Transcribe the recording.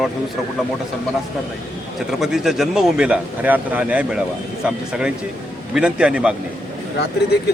वाटतं दुसरा कुठला मोठा सन्मान असणार नाही. छत्रपतीच्या जन्मभूमीला खऱ्या अर्थानं हा न्याय मिळावा हीच आमची सगळ्यांची विनंती आणि मागणी आहे. रात्री देखील.